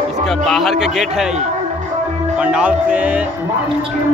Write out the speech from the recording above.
इसका बाहर के गेट है, पंडाल से।